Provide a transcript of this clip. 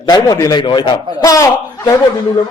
လိုင်းပေါ်တင်လိုက်တော့ရဟာလိုင်းပေါ်တင်လို့လည်း။